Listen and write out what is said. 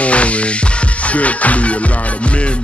Simply a lot of men.